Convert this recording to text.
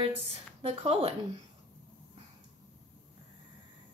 The colon.